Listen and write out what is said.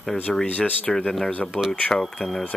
There's a resistor, then there's a blue choke, then there's